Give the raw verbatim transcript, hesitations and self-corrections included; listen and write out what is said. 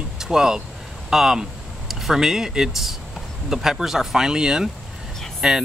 twelve. Um, for me, it's the peppers are finally in, Yes. And.